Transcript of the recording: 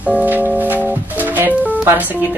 And para sa guitar.